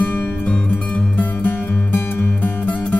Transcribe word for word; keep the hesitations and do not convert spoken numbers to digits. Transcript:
(no speech)